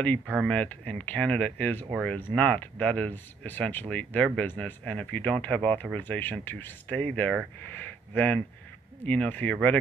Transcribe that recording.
Permit in Canada is or is not, that is essentially their business. And if you don't have authorization to stay there, then, theoretically,